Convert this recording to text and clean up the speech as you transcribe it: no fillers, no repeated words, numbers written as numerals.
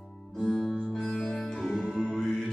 Pójdź.